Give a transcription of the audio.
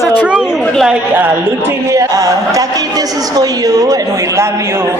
The truth. We would like Luti here. Kaki, this is for you, and we love you.